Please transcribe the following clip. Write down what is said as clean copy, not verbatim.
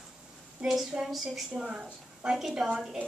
They swim 60 miles. Like a dog, it